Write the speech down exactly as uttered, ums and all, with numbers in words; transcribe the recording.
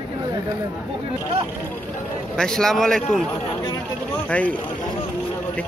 ভাই সালাম আলাইকুম। ভাই।